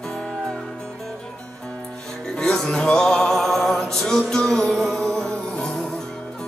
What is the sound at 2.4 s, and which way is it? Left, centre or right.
Music, centre.